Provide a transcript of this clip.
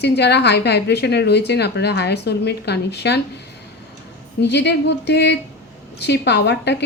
যারা হাই ভাইব্রেশনে রয়েছেন, আপনারা higher soulmate connection, নিজেদের মধ্যে সেই পাওয়ারটাকে।